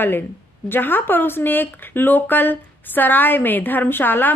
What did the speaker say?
जहां पर उसने एक लोकल सराय में, धर्मशाला।